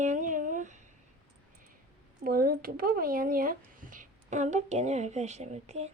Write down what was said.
Yanıyor mu? Bozuk gibi ama yanıyor. Aa, bak yanıyor arkadaşlar, bakın.